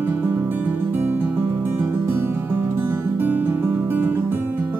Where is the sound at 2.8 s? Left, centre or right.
Right.